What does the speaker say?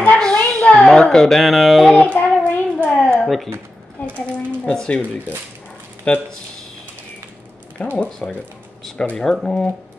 I got a rainbow. Marko Dano. I got a rainbow. Rookie. I got a rainbow. Let's see what you get. That's kind of looks like it. Scotty Hartnell.